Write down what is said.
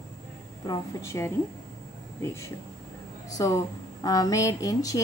Profit sharing ratio. So made in